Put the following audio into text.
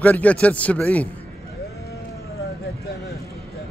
قرقة 70.